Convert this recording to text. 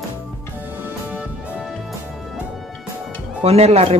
Poner la